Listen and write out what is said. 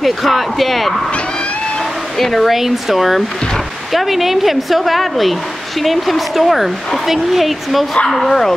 Get caught dead in a rainstorm. Gabby named him so badly. She named him Storm, the thing he hates most in the world.